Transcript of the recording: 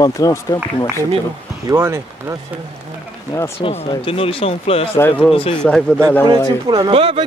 Antrenor, stai un pic mai așa, te rog. Ioane, lasă-le. Lasă-mă, să aibă. Antrenorii stau în ploaie asta. Să aibă de-alea mai. Bă,